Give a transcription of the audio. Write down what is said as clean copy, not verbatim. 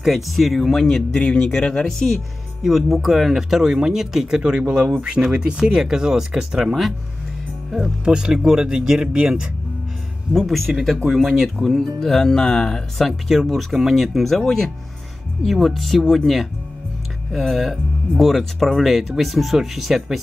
Серию монет древние города России. И вот буквально второй монеткой, которая была выпущена в этой серии, оказалась Кострома. После города Дербент. Выпустили такую монетку на Санкт-Петербургском монетном заводе. И вот сегодня город справляет 868